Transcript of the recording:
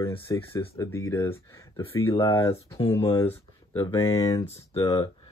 6s, Adidas, the Fila's, Pumas, the Vans, the